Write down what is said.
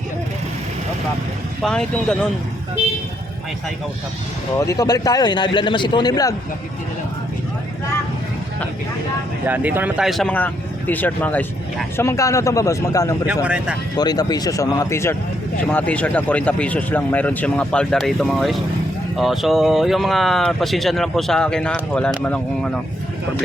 No problem. Pangit yung ganun. May say kausap. Oh, dito balik tayo. Hinablog naman si Tony Vlog. Yan, dito naman tayo sa mga t-shirt mga guys. So magkano to ba, boss? Magkano ang presyo? Yan, 40. 40 pesos oh, mga t-shirt. Sa mga t-shirt na 40 pesos lang. Mayroon siya mga palda rito mga guys. Oh, so yung mga pasensya na lang po sa akin ha. Wala naman akong ano.